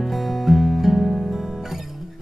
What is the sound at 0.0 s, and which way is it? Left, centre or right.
Music, centre.